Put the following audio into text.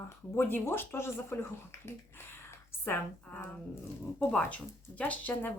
Body Wash теж зафольгований. Все, побачу. Я ще не